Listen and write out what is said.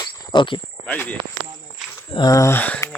ওকে।